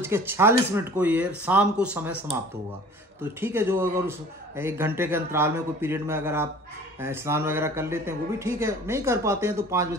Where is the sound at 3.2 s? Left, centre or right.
Centre.